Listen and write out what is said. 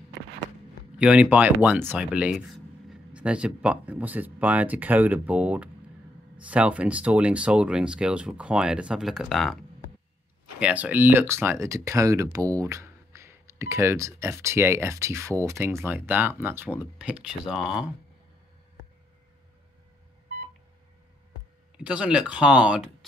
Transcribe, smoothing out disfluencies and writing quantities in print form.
You only buy it once, I believe. So there's your, what's this, buy a decoder board, self-installing soldering skills required. Let's have a look at that. Yeah, so it looks like the decoder board decodes FT8, FT4, things like that. And that's what the pictures are. It doesn't look hard